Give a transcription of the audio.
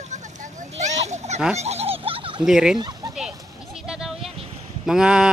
Hindi rin. Ha? Hindi rin? Hindi. Bisita daw yan eh. Mga